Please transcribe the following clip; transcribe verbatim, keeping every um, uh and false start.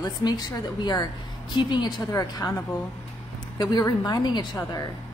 Let's make sure that we are keeping each other accountable, that we are reminding each other.